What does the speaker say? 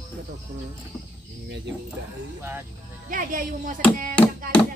Ini aja udah. Jadi ayu mau sene udah kali.